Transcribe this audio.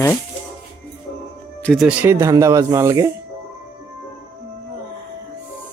হ্যাঁ, তুই তো সেই ধান্দাবাজ মালগে।